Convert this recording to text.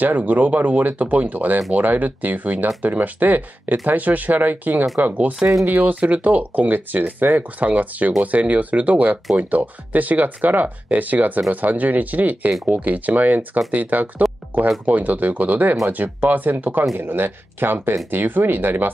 JAL グローバルウォレットポイントがね、もらえるっていう風になっておりまして、対象支払い金額は5000円利用すると、今月中ですね、3月中5000円利用すると500ポイント。で、4月から4月の30日に合計1万円使っていただくと、500ポイントということで、まあ、10%還元のね、キャンペーンっていう風になります。